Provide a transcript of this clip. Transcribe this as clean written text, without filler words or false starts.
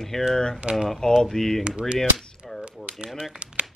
Here, all the ingredients are organic.